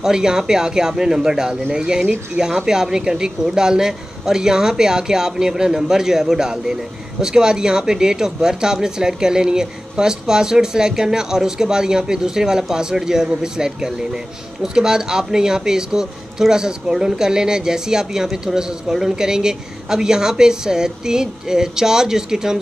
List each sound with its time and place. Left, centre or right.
0.0 s speech: centre